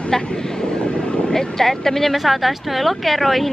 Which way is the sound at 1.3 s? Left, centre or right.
Centre.